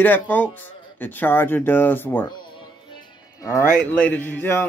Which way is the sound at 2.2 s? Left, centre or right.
Left.